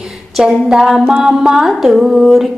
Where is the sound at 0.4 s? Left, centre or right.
Centre.